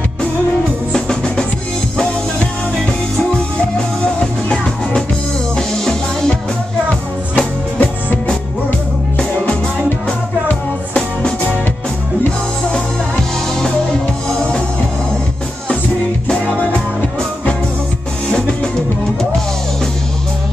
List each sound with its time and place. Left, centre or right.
0.9 s music: centre
4.0 s music: centre
7.3 s music: left
12.6 s music: centre
16.3 s music: centre